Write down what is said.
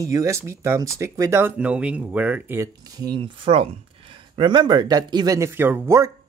USB thumbstick without knowing where it came from. Remember that even if your work